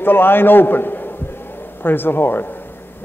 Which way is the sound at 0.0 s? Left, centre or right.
Left.